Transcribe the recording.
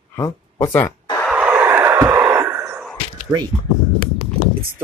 Huh? What's that? Great. It's